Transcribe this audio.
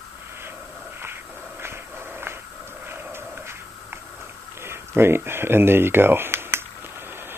Right, and there you go.